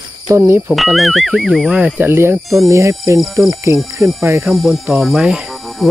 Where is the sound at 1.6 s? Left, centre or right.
Centre.